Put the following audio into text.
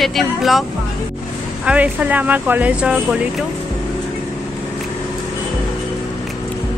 Block আৰু এইফালে আমাৰ কলেজৰ গলিটো।